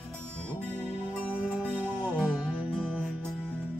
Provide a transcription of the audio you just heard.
Oh.